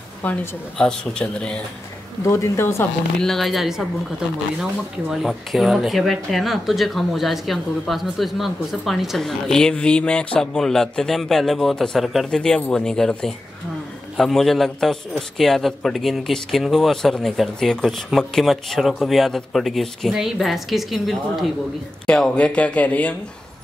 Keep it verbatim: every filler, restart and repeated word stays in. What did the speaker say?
पानी चल आंसू चल रहे हैं। दो दिन तक वो साबुन भी लगाई जा रही, साबुन खत्म हो रही ना वो मक्खी वाली। मक्खी वाले। मक्खियाँ बैठे हैं ना तो जख्म हो जाए इसकी आंखों के पास में, तो इसमें आंखों से पानी चलने लगा। ये we max साबुन लाते थे हम पहले, बहुत असर करती थी, अब वो नहीं करती। हाँ। अब मुझे लगता है उस, उसकी आदत पड़ गई इनकी स्किन को, वो असर नहीं करती है कुछ। मक्खी मच्छरों को भी आदत पड़ गई उसकी। नहीं, भैंस की स्किन बिल्कुल ठीक होगी। क्या हो गया, क्या कह रही है?